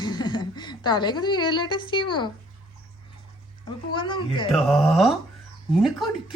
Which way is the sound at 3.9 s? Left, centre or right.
Centre.